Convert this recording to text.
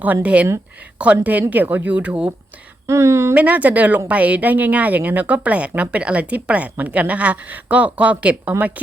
คอนเทนต์เกี่ยวกับ YouTube ไม่น่าจะเดินลงไปได้ง่าย ๆ อย่างนั้นนะก็แปลกนะเป็นอะไรที่แปลกเหมือนกันนะคะ ก็เก็บเอามาคิด